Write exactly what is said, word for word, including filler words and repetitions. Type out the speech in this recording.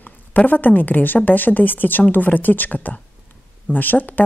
Първата ми грижа беше да изтичам до вратичката. Мъжът бе